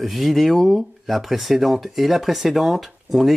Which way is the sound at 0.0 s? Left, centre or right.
Centre.